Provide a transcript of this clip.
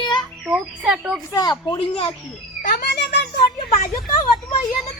ટોપ છે, ટોપ છે, ફોડી નાખી. તમારે તાર તો આટલું બાજુ તો વચમાં અહીંયા.